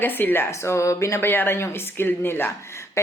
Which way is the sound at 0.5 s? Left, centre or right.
Left.